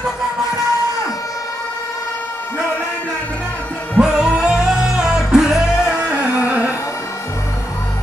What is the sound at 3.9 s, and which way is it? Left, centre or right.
Music, centre.